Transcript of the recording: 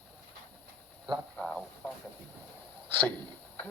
ลาดพร้าวบางกะปิ 4.